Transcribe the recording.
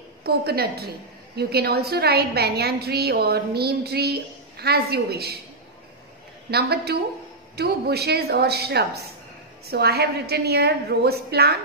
Coconut tree. You can also write banyan tree or neem tree as you wish. Number 2, two bushes or shrubs. So I have written here rose plant.